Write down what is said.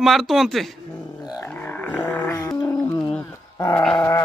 Marto ontem.